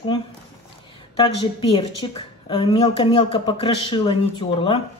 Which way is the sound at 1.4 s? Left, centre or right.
Centre.